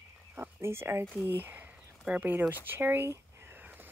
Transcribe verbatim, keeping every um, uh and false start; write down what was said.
Oh, these are the Barbados cherry.